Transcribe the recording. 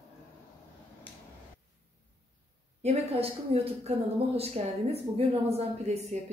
Yemek Aşkım YouTube kanalıma hoş geldiniz. Bugün Ramazan pidesi yapacağım.